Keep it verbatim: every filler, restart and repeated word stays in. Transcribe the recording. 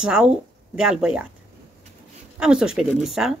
Sau de alt băiat. Am văzut-o și pe Denisa.